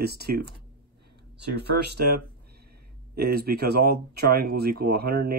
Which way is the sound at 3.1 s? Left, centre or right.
Right.